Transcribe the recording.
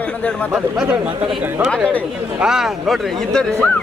ನೋಡ್ರಿ ಇದ್ದರಿ.